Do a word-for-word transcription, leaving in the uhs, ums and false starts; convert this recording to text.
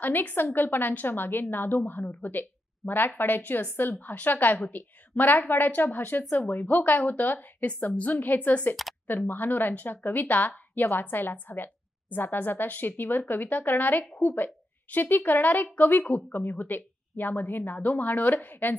अनेक संकल्पनांच्या मागे नादो महानोर होते. मराठवाड्याची अस्सल भाषा काय होती, मराठवाड्याच्या भाषेचं वैभव काय होतं हे समजून घ्यायचं असेल तर महानोरांच्या कविता या वाचायलाच हव्यात. जाता जाता शेतीवर कविता करणारे खूप आहेत, शेती करणारे कवी खूप कमी होते. यामध्ये नादो महानोर यांचं.